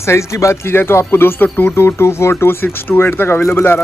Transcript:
Size की बात की जाए तो आपको दोस्तों 22, 24, 26, 28 तक अवेलेबल आ रहा।